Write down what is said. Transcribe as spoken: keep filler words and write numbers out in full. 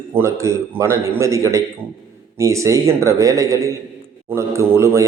உனக்கு மன நிம்மதி கிடைக்கும். நீ செய்கின்ற வேலைகளில் உனக்கு முழுமையான.